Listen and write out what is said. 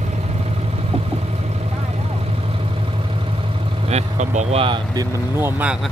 เขาบอกว่าดินมันน่วมมากนะ